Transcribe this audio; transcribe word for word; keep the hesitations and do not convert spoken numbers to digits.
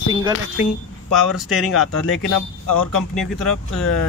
Single acting power steering आता है, लेकिन अब और कंपनियों की तरफ।